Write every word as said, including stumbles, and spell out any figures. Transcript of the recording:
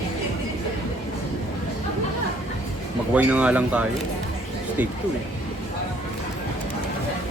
Mag-wine na nga lang tayo. Steak to eh.